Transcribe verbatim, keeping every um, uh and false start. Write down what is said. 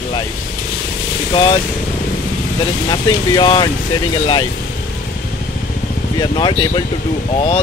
Lives, because there is nothing beyond saving a life. We are not able to do all.